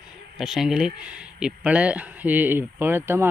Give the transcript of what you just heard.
പക്ഷേങ്കിൽ ഇപ്പോഴത്തെ.